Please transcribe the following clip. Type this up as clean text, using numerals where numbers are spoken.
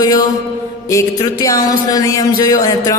જોયો, એક તૃતીયાંશનો નિયમ જોયો અને ત્રણ.